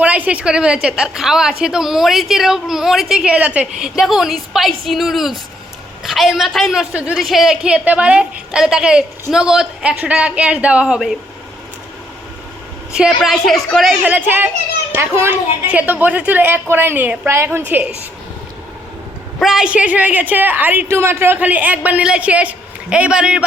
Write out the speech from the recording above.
কড়াই শেষ করে ফেলেছে, তার খাওয়া সে তো মরিচের মরিচে খেয়ে যাচ্ছে। দেখুন স্পাইসি নুডলস খায় মাথায় নষ্ট। যদি সে খেতে পারে তাহলে তাকে নগদ 100 টাকা ক্যাশ দেওয়া হবে। সে প্রায় শেষ করেই ফেলেছে। এখন সে তো বসেছিল এক কড়াই নিয়ে, প্রায় এখন শেষ, প্রায় শেষ হয়ে গেছে। আর একটু মাত্র, খালি একবার নিলে শেষ। এইবারের।